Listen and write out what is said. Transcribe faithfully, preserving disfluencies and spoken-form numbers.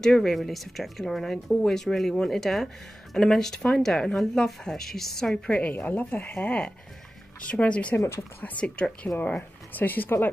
Do a re-release of Draculaura, and I always really wanted her, and I managed to find her, and I love her. She's so pretty. I love her hair. She reminds me so much of classic Draculaura. So she's got like